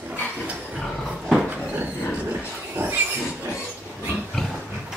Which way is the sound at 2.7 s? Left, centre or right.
Right.